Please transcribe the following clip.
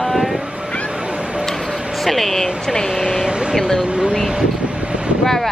Chillin', chillin'. Look at little Louie. Rara.